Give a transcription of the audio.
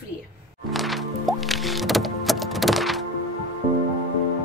Fria.